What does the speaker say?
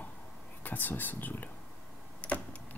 Che cazzo è sto Giulio?